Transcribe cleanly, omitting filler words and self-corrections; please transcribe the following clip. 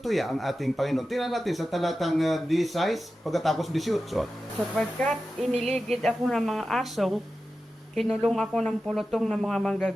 Ang ating Panginoon. Tingnan natin sa talatang 16 pagkatapos 18. Sapagkat iniligid ako ng mga aso, kinulong ako ng pulutong ng mga.